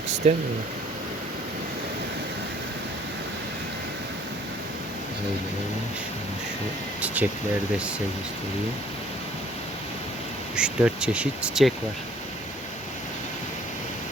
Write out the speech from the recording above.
İstemiyorlar. Böyle şunu şu çiçekleri de size göstereyim. 3-4 çeşit çiçek var.